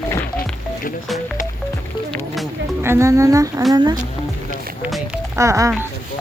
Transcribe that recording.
Ano na na? Ano na? Ah.